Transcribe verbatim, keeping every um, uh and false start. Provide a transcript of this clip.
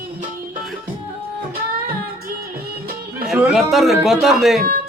গতর দে, গতর দে।